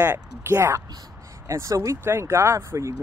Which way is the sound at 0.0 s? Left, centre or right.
Right.